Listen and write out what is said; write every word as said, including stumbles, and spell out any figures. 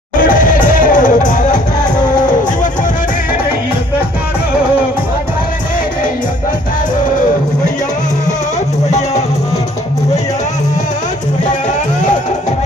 శివస్మరణే చెయ్యొద్దంటారు. శివయ్యా శివయ్యా శివయ్యా శివయ్యా.